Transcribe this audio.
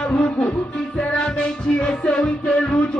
Maluco, sinceramente esse é o interlúdio.